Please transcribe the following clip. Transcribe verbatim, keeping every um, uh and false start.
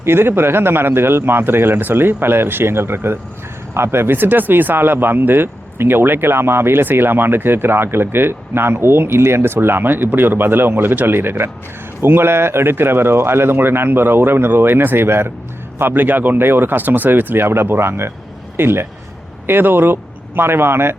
இதுக்கு பிறகு அந்த மருந்துகள், மாத்திரைகள் என்று சொல்லி பல விஷயங்கள் இருக்குது. அப்போ விசிட்டர்ஸ் வீசாவில் வந்து இங்கே உழைக்கலாமா, வேலை செய்யலாமான்னு கேட்குற ஆட்களுக்கு நான் ஓம் இல்லை என்று சொல்லாமல் இப்படி ஒரு பதிலை உங்களுக்கு சொல்லியிருக்கிறேன். உங்களை எடுக்கிறவரோ அல்லது உங்களுடைய நண்பரோ உறவினரோ என்ன செய்வார்? பப்ளிக்காக கொண்டே ஒரு கஸ்டமர் சர்வீஸ்லேயே விட போகிறாங்க? இல்லை, ஏதோ ஒரு மறைவான.